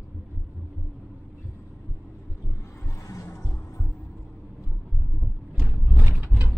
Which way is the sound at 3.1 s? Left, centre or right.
Left.